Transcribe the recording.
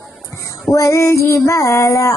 والجبال.